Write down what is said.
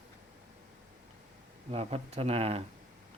ลาวพัฒนา